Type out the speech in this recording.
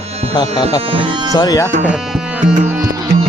Sorry, yeah.